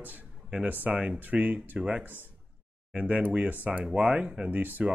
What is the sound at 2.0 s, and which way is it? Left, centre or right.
Speech, right.